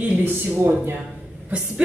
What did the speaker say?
Или сегодня. Постепенно.